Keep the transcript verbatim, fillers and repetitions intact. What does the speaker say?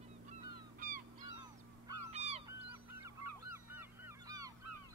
(no speech)